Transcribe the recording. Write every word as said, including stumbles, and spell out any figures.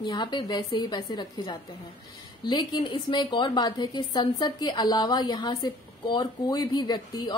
यहाँ पे वैसे ही पैसे रखे जाते हैं। लेकिन इसमें एक और बात है कि संसद के अलावा यहाँ से और कोई भी व्यक्ति।